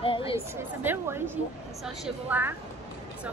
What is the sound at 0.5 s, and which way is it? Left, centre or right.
A woman's voice, centre.